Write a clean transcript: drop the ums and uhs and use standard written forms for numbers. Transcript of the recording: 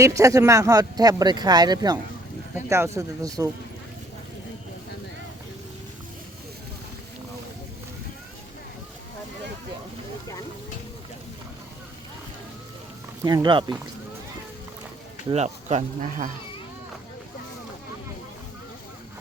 ดิบซะส่วนมากเขาแทบบ่ได้ขายเลยพี่น้อง เขาเจ้าซื้อแต่ตัวสุก ย่างรอบอีกรอบก่อนนะคะ